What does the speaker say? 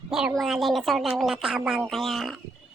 Merong mga dinosaur na nakaabang kaya.